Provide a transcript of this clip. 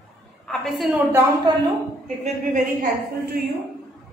आप इसे note down कर लो, it will be very helpful to you.